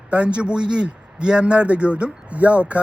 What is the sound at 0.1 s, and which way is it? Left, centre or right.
Speech, right.